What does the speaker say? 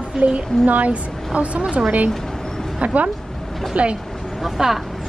Lovely, nice. Oh, someone's already had one. Lovely. Love that.